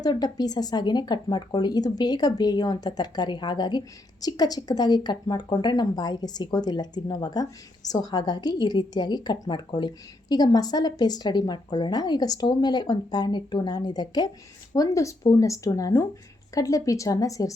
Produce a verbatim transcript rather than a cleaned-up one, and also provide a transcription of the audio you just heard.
ದೊಡ್ಡ ಪೀಸಸ್ ಆಗಿಯೇ ಕಟ್ ಮಾಡ್ಕೊಳ್ಳಿ. ಇದು ಬೇಗ ಬೇಯುವಂಥ ತರಕಾರಿ, ಹಾಗಾಗಿ ಚಿಕ್ಕ ಚಿಕ್ಕದಾಗಿ ಕಟ್ ಮಾಡಿಕೊಂಡ್ರೆ ನಮ್ಮ ಬಾಯಿಗೆ ಸಿಗೋದಿಲ್ಲ ತಿನ್ನೋವಾಗ. ಸೊ ಹಾಗಾಗಿ ಈ ರೀತಿಯಾಗಿ ಕಟ್ ಮಾಡ್ಕೊಳ್ಳಿ. ಈಗ ಮಸಾಲೆ ಪೇಸ್ಟ್ ರೆಡಿ ಮಾಡ್ಕೊಳ್ಳೋಣ. ಈಗ ಸ್ಟವ್ ಮೇಲೆ ಒಂದು ಪ್ಯಾನ್ ಇಟ್ಟು ನಾನು ಇದಕ್ಕೆ ಒಂದು ಸ್ಪೂನಷ್ಟು ನಾನು ಕಡಲೆ ಬೀಜನ ಸೇರಿಸ್.